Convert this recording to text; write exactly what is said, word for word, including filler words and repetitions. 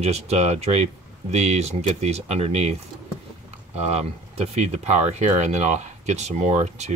Just uh, drape these and get these underneath um, to feed the power here, and then I'll get some more to.